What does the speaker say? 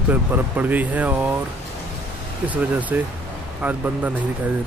पर बर्फ़ पड़ गई है और इस वजह से आज बंदा नहीं दिखाई दे।